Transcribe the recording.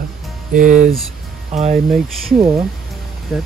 Is I make sure that